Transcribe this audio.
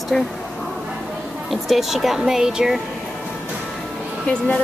Instead, she got Major. Here's another.